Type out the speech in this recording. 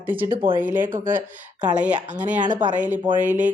കത്തിച്ചിട്ട് പുഴയിലേക്കൊക്കെ കളയുക. അങ്ങനെയാണ് പറയൽ. പുഴയിലേക്ക്.